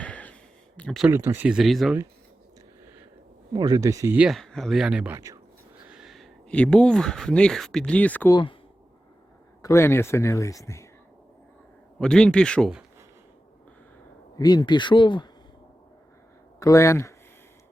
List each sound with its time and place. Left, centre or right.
0.0 s a sound: centre
0.8 s speech: centre
1.1 s speech: centre
3.5 s speech: centre
5.9 s speech: centre
9.6 s speech: centre
11.9 s speech: centre
14.3 s speech: centre
16.6 s speech: centre